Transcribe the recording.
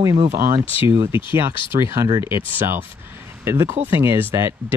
We move on to the Kiox 300 itself. The cool thing is that